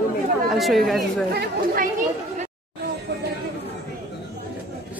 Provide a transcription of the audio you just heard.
I'll show you guys as well.